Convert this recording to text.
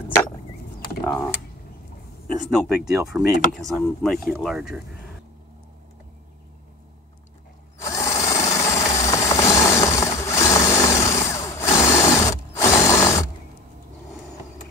It's no big deal for me because I'm making it larger.